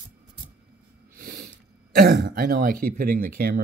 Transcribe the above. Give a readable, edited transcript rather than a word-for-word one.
I know I keep hitting the camera.